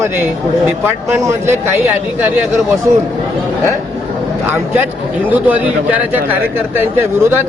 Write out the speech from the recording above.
डिपार्टमेंटमधले काही अधिकारी अगर बसून आमच्याच हिंदुत्ववादी विचाराच्या कार्यकर्त्यांच्या विरोधात.